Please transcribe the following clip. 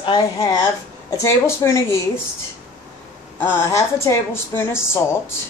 I have a tablespoon of yeast, half a tablespoon of salt.